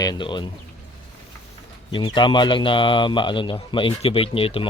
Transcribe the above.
Doon. Yung tama lang na ma-incubate niya itong.